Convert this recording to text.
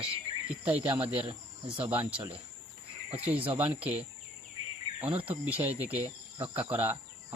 ইত্যাদিতে আমাদের জবান চলে। অথচ এই জবানকে অনর্থক বিষয় থেকে রক্ষা করা।